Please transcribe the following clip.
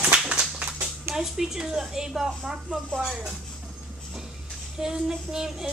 My speech is about Mark McGwire. His nickname